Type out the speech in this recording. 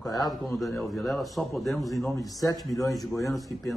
Caiado como Daniel Vilela, só podemos, em nome de 7 milhões de goianos que pensam.